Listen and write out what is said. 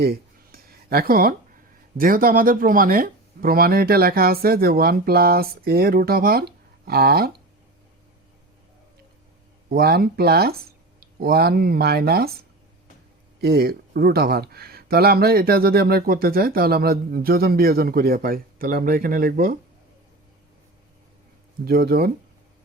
এ। এখন যেহেতু আমাদের প্রমাণে এটা লেখা আছে যে one plus a root over R one plus one minus a root over, তাহলে আমরা এটা যদি আমরা করতে চাই, তাহলে আমরা যোজন বিয়োজন করিয়া পাই। তাহলে আমরা এখানে লিখব যোজন।